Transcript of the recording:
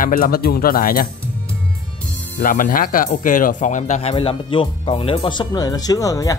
25 mét vuông cho này nha. Là mình hát ok rồi, phòng em đang 25 mét vuông, còn nếu có sub nữa thì nó sướng hơn nữa nha.